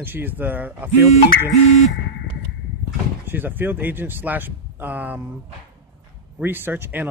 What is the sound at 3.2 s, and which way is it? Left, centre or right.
Speech, right.